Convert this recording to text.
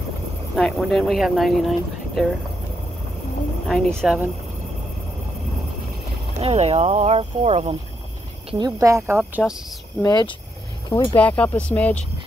Didn't we have 99 back there? 97. There they all are, four of them. Can you back up just a smidge? Can we back up a smidge?